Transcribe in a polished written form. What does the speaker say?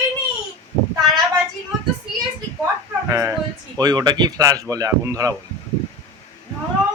তারাবাজির মতো, seriously, god promise বলছি। ওই ওটা কি ফ্ল্যাশ বলে, আগুন ধরা বলে না। না।